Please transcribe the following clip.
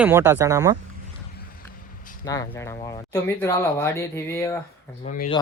મોટા ચણામાં, નાના ચણા વાળવા. તો મિત્રો, હાલો વાડીએથી વે મમ્મી જો.